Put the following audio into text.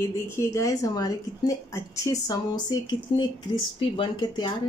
ये देखिए गाइस, हमारे कितने अच्छे समोसे, कितने क्रिस्पी बन के तैयार हैं।